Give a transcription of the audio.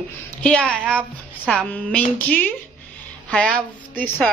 Here I have some minji. I have this